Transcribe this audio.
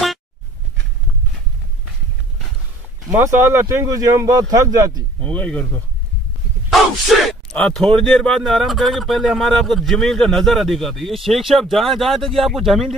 माशाअल्लाह टिंकू जी, हम बहुत थक जाती। होगा ही कर दो। थोड़ी देर बाद में आराम करेंगे, पहले हमारा आपको जमीन का नजारा दिखाते हैं। ये शेख साहब जहाँ जहाँ तक ये आपको जमीन।